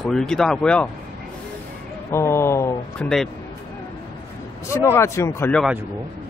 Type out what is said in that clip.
졸기도 하고요. 근데 신호가 지금 걸려가지고.